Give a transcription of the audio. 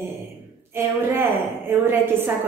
È un re che sa.